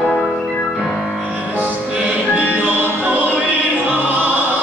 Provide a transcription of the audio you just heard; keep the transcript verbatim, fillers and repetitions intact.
決して二度と。